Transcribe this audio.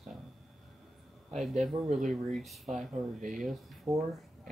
I've never really reached 500 videos before.